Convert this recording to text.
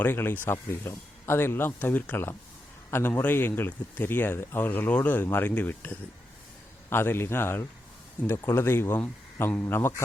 முறைகளை சாப்பிடுகிறோம். அதையெல்லாம் தவிர்க்கலாம். அந்த முறை எங்களுக்கு தெரியாது, அவர்களோடு அது மறைந்து விட்டது. ஆதலினால் இந்த குலதெய்வம் நமக்காக.